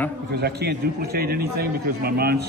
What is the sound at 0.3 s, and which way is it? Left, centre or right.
A man's voice, right.